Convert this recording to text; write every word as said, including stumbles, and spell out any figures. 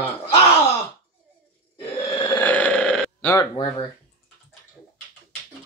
Ah! Alright, wherever.